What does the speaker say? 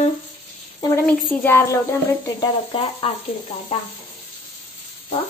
നമ്മുടെ മിക്സി ജാറിലോട്ട് നമ്മൾ ഇട്ടിട്ട് അതൊക്കെ ആക്കിയെടുക്കാം കേട്ടോ. അപ്പോൾ.